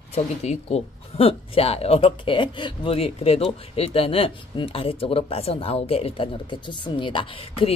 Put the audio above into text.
저기도 있고. 자, 이렇게 물이 그래도 일단은 아래쪽으로 빠져나오게 일단 이렇게 좋습니다. 그리고.